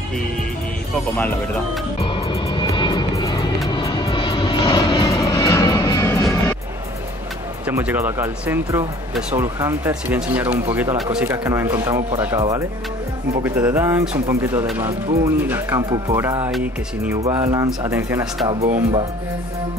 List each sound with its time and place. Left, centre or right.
2.0 s music: centre
7.6 s speech: centre
18.5 s speech: centre